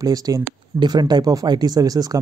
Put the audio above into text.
placed in different type of IT services.